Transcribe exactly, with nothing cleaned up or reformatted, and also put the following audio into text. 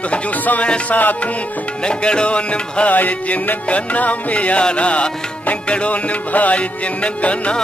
تنهنجون سوين ساکون ننگڙو نڀائج نگنا ۾ يارا، ننگڙو نڀائج نگنا.